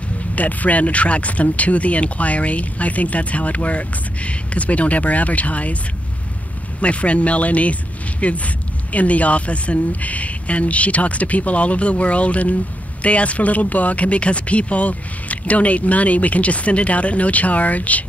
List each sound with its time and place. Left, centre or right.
0.4 s speech: left
6.8 s speech: left